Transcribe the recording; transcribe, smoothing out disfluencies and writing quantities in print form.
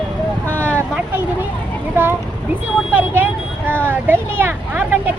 ಮಾಡ್ತಾ ಇದ್ದೀವಿ. ಈಗ ಬಿಸಿ ಊಟದವರಿಗೆ ಡೈಲಿ 6 ಗಂಟೆಗೆ.